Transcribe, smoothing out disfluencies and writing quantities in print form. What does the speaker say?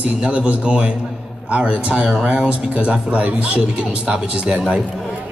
See none of us going our entire rounds because I feel like we should be getting stoppages that night.